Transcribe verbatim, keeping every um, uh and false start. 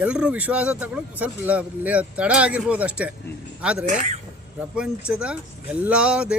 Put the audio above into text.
ಎಲ್ಲರೂ ವಿಶ್ವಾಸ ತಗೊಳ್ಳೋಕೆ ಸ್ವಲ್ಪ ಲ- ಲೆ- ತಡ ಆಗಿರ್ಬೋದು ಅಷ್ಟೇ. ಆದರೆ ಪ್ರಪಂಚದ ಎಲ್ಲ.